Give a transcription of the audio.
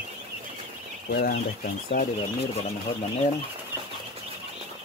Puedan descansar y dormir de la mejor manera.